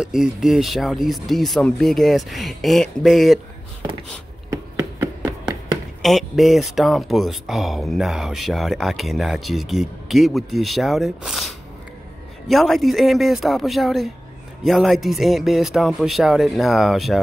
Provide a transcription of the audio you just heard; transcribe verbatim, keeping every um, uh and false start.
Is this, y'all? These, these some big ass ant bed, ant bed stompers. Oh no, shawty, I cannot just get, get with this, shawty. Y'all like these ant bed stompers, shawty? Y'all like these ant bed stompers, shawty? Nah, shawty.